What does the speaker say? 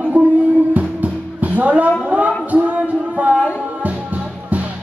Quy giờ lòng muốn thuyền phải.